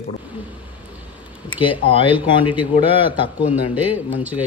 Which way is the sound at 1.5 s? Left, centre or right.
Centre.